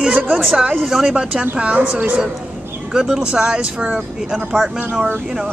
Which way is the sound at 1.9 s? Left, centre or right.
Right.